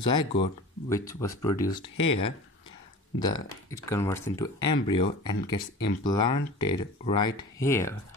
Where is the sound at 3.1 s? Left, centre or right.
Centre.